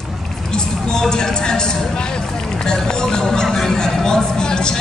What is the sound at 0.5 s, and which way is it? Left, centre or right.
Speech, left.